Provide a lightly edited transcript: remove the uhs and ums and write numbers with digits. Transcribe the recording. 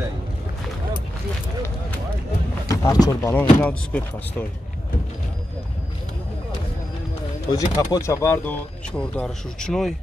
Ҳар чор баллон нав, дискои простой. Тоҷи капотча бардо. Чор дараш ручной.